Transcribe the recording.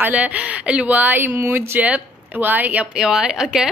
على ال Y موجب Y، yep Y، okay.